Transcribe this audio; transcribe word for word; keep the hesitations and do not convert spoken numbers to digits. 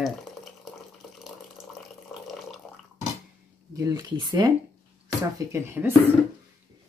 ديال الكيسان. صافي كنحبس.